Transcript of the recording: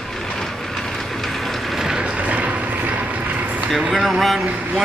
Okay, we're gonna run one.